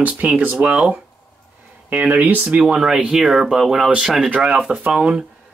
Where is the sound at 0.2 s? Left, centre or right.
Right.